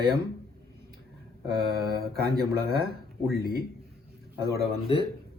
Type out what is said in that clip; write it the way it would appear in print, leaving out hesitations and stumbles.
காஞ்ச மிளகாய், உள்ளி, அதோட வந்து.